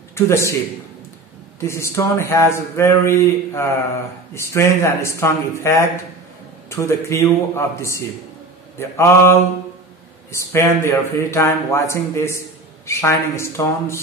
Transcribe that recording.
To the ship. This stone has a very strange and strong effect to the crew of the ship. They all spend their free time watching this shining stone.